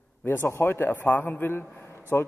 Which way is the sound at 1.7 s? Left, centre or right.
Left.